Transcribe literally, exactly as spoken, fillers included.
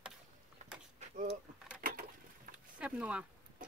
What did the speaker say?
แซ่บนัว